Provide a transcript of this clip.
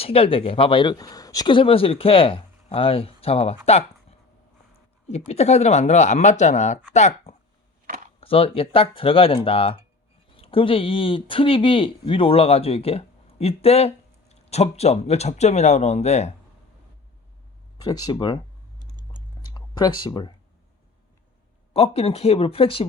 체결되게. 봐봐. 이렇게 쉽게 설명해서 이렇게. 아이, 자, 봐봐. 딱. 이게 삐딱하게 들어가면 안 들어가. 안 맞잖아. 딱. 그래서 이게 딱 들어가야 된다. 그럼 이제 이 트립이 위로 올라가죠, 이게. 이때 접점. 이걸 접점이라고 그러는데, flexible. Flexible. 꺾이는 케이블을 flexible.